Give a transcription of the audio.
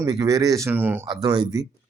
మీకు వేరియేషన్ అర్థమైద్ది.